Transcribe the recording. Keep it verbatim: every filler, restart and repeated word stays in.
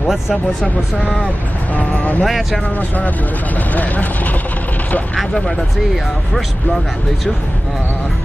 What's up, what's up, what's up? नयाँ च्यानलमा स्वागत गरेँ तपाईँहरूलाई, होइन। सो आजबाट चाहिँ फर्स्ट ब्लग हाल्दैछु।